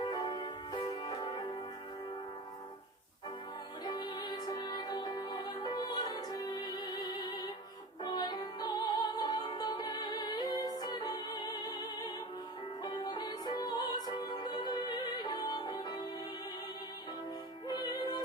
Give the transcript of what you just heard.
우리 즐거운 우리 집 맑은 강 언덕에 있으니 거기서 성도들 영원히.